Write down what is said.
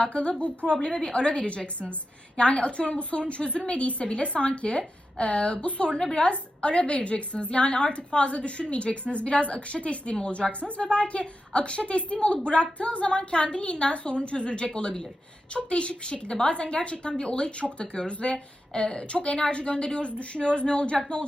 Alakalı bu probleme bir ara vereceksiniz. Yani atıyorum bu sorun çözülmediyse bile sanki bu soruna biraz ara vereceksiniz. Yani artık fazla düşünmeyeceksiniz. Biraz akışa teslim olacaksınız ve belki akışa teslim olup bıraktığın zaman kendiliğinden sorun çözülecek olabilir. Çok değişik bir şekilde bazen gerçekten bir olayı çok takıyoruz ve çok enerji gönderiyoruz, düşünüyoruz ne olacak, ne olacak.